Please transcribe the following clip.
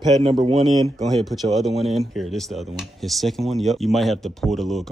Pad number one in. Go ahead and put your other one in. Here, this the other one. His second one, yep. You might have to pull the little